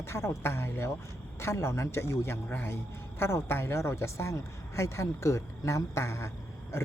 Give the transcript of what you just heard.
ถ้าเราตายแล้วท่านเหล่านั้นจะอยู่อย่างไร ถ้าเราตายแล้วเราจะสร้างให้ท่านเกิดน้ำตา